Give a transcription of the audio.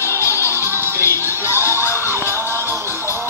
กลิ่นปลายนาง